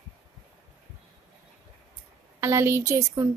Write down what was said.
అలా లీవ్ చేసుకుంటే.